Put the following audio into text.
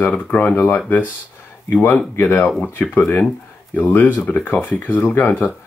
Out of a grinder like this, you won't get out what you put in. You'll lose a bit of coffee because it'll go into